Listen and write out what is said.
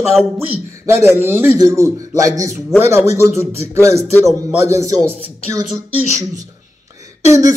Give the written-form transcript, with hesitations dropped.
Na we now they live alone like this. When are we going to declare a state of emergency on security issues in this?